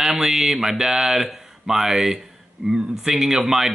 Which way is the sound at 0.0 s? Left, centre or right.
Centre.